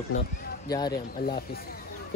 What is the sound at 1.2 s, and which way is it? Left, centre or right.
Speech, left.